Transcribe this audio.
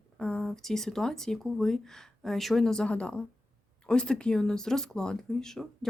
в цій ситуації, яку ви щойно загадали. Ось такий у нас розклад вийшов.